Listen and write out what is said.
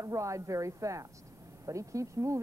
Ride very fast, but he keeps moving.